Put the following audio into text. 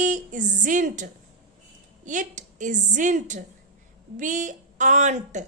Isn't, it isn't, we aren't.